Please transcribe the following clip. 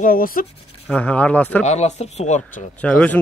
Қосып, Араластырып, араластырып суғарып шығады. Жаңа.